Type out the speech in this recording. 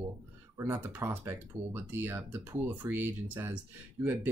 Or not the prospect pool, but the pool of free agents, as you have big